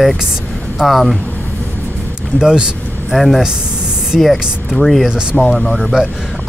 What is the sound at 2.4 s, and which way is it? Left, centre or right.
Speech, centre.